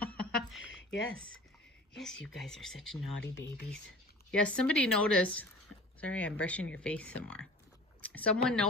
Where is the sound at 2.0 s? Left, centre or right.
Centre.